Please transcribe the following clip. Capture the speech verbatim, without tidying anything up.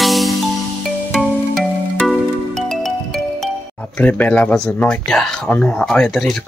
বাপরে, বেলা বাজে নয়টা, অন্য ওয়েদার।